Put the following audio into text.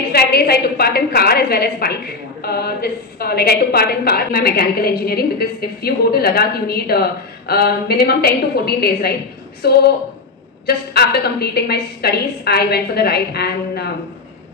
Track days, I took part in car as well as bike. Like I took part in car, my mechanical engineering, because if you go to Ladakh, you need minimum 10 to 14 days, right? So just after completing my studies, I went for the ride and.